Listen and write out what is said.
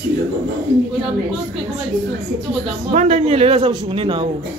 Vanda nie, lelo aza journée na yo.